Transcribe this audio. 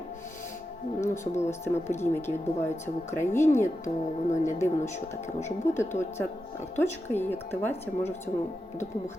Ну, особливо з цими подіями, які відбуваються в Україні, то воно не дивно, що таке може бути, то ця точка, її активація може в цьому допомогти.